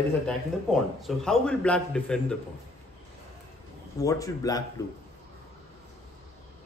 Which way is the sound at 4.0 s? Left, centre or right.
Centre.